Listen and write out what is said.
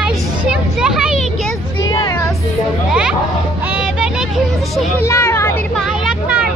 Şimdi her yeri gezdiriyoruz size. Böyle kırmızı şehirler var, bir bayraklar.